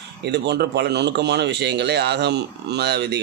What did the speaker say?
இது போன்ற பல நுணுக்கமான விஷயங்களை ஆகம விதிகள்.